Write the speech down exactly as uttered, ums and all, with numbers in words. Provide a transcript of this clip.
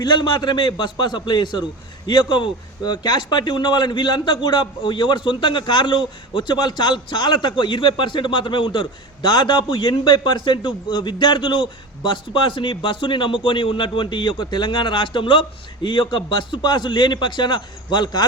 పిల్లలు మాత్రమే bus pass apply చేస్తారు. ఈ యొక్క క్యాష్ పార్టీ ఉన్న వాళ్ళని వీళ్ళంతా కూడా ఎవరు సొంతంగా కార్లు వచ్చే వాళ్ళు చాలా చాలా తక్కువ, ఇరవై పర్సెంట్ మాత్రమే ఉంటారు. దాదాపు ఎనభై పర్సెంట్ విద్యార్థులు బస్సు పాస్ని బస్సుని నమ్ముకొని ఉన్నటువంటి ఈ యొక్క తెలంగాణ రాష్ట్రంలో ఈ యొక్క బస్సు పాసు లేని పక్షాన వాళ్ళు.